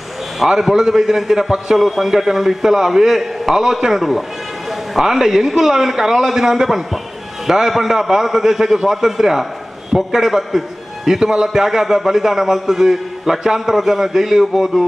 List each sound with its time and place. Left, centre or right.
0.4 s a man's voice: centre